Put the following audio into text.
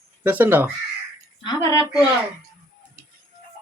രസമുണ്ടോ? ആ പറ.